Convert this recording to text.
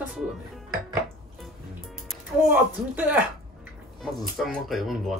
そうだね。おお、冷てえ。まず舌の中で温度は。